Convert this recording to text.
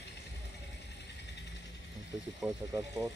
No sé si puedo sacar fotos.